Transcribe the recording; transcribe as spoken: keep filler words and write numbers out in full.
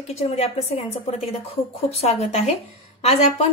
किचनमध्ये आपलं सगळ्यांचं परत एकदा खूप खूप स्वागत आहे. आज आपण